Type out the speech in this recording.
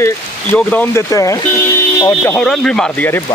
योगदान देते हैं और हॉर्न भी मार दिया। अरे।